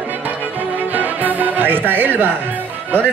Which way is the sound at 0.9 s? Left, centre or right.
Right.